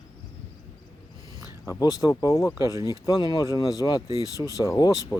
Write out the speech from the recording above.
Апостол Павло каже, ніхто не може назвати Ісуса Господом.